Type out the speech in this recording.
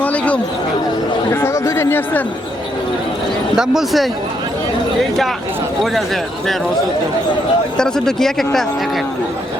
আলাইকুম। ছাগল দুইটা নিয়ে আসছেন, দাম বলছে? এইটা বোঝা 13 14। 13 14 কি এক একটা? এক এক।